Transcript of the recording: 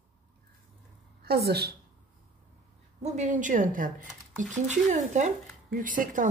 Hazır. Bu birinci yöntem. İkinci yöntem yüksek.